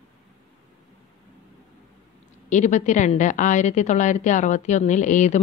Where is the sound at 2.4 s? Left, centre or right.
Left.